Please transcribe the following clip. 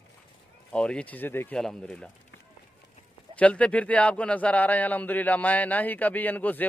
और ये चीज़ें देखिए अल्हम्दुलिल्लाह चलते फिरते आपको नज़र आ रहे हैं अल्हम्दुलिल्लाह। मैं ना ही कभी इनको।